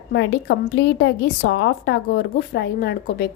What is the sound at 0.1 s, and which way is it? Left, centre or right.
A woman's voice, left.